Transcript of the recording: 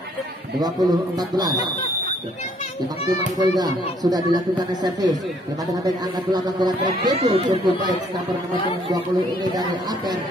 20-14. Timang-timang Polga sudah dilakukan servis. Terima dengan baik angkat bola melakukan drop cukup baik stopper nomor 20 ini dari Aper.